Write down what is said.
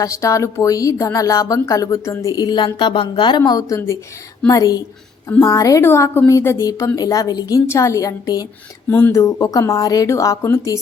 కష్టాలు పోయి ధన లాభం కలుగుతుంది. ఇల్లంతా బంగారం అవుతుంది. మరి మారేడు ఆకు మీద దీపం ఎలా వెలిగించాలి అంటే, ముందు ఒక మారేడు ఆకును.